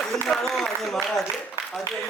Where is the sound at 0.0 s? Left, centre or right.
Centre.